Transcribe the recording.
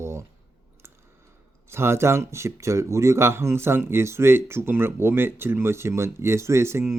4장 10절 우리가 항상 예수의 죽음을 몸에 짊어짐은 예수의